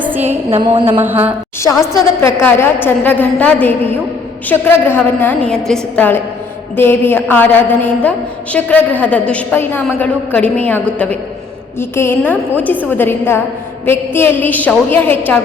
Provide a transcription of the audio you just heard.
ನಮೋ ನಮಃ. ಶಾಸ್ತ್ರದ ಪ್ರಕಾರ ಚಂದ್ರಘಂಟಾ ದೇವಿಯು ಶುಕ್ರಗ್ರಹವನ್ನು ನಿಯಂತ್ರಿಸುತ್ತಾಳೆ. ದೇವಿಯ ಆರಾಧನೆಯಿಂದ ಶುಕ್ರಗ್ರಹದ ದುಷ್ಪರಿಣಾಮಗಳು ಕಡಿಮೆಯಾಗುತ್ತವೆ. ಈಕೆಯನ್ನು ಪೂಜಿಸುವುದರಿಂದ ವ್ಯಕ್ತಿಯಲ್ಲಿ ಶೌರ್ಯ ಹೆಚ್ಚಾಗುತ್ತದೆ.